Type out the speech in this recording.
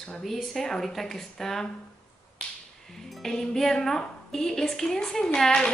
Suavice, ahorita que está el invierno. Y les quería enseñar.